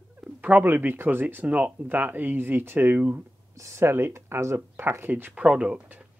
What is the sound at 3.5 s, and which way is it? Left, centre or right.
Speech, right.